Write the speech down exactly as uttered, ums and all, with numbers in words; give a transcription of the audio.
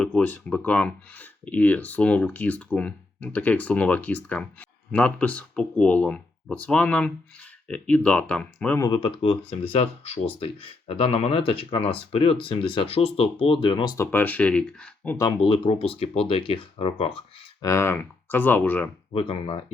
Якогось бика і слонову кістку, ну, таке як слонова кістка. Надпис по колу Ботсвана і дата. В моєму випадку сімдесят шостий. Дана монета чеканилась в період з сімдесят шостого по дев'яносто перший рік. Ну, там були пропуски по деяких роках. Е, казав уже, виконана.